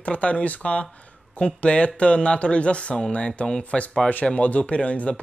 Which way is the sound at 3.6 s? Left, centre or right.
Left.